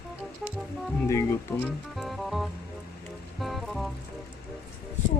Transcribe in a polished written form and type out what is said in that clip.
Hindi gutom.